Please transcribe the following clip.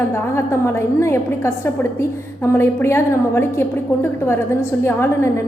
அந்த ஆகாத்தம்மாளை இன்னும் எப்படி கஷ்டப்படுத்தி நம்மளை எப்படியாவது நம்ம வழிக்கு எப்படி கொண்டுக்கிட்டு வர்றதுன்னு சொல்லி ஆளுநர்.